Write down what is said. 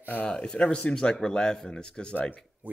If it ever seems like we're laughing, it's because like